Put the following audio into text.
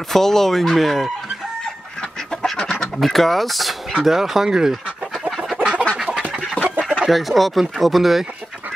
Following me because they're hungry. Guys, open the way.